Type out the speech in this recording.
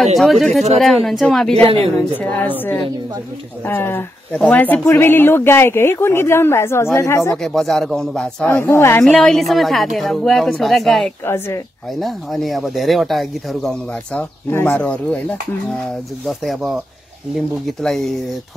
जो जेठो छोरा हुनुहुन्छ उहाँ बिरामी हुनुहुन्छ। हजुर, उहाँ चाहिँ पूर्वेली लोक गायक है। कुन गीत गाउनु भएको छ हजुरलाई थाहा छ? दमके बजार गाउनु भएको छ। हामीलाई अहिलेसम्म थाहा थिएन बुवाको छोरा गायक। हजुर, होइन। अनि अब धेरैवटा गीतहरू गाउनु भएको छ, नुमारोहरू होइन, जस्तै अब लिम्बू गीतलाई।